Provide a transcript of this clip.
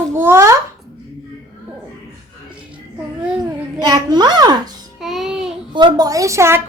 গো 1 মাস, ওর বয়স 1।